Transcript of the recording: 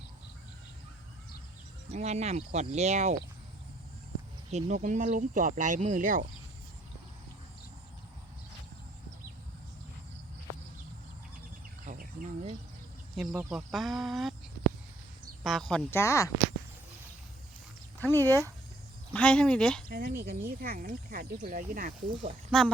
ยังว่าน้ำขอดแล้ว เห็นนกมันมาล้มจอบหลายมือแล้ว เขาพี่น้องเอ้ย เห็นบ่พอปาดปลาขอนจ้า ทั้งนี้เด้ ให้ทั้งนี้เด้ ทางนี้ก็มีทางมันขาดอยู่พุ่นแล้วอยู่หน้าคูพุ่น น้ำ